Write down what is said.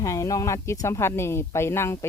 ให้น้องนัดจิตสัมผัสนี่ไปนั่งไป